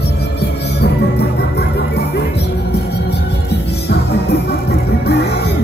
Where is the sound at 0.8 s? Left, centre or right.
Left.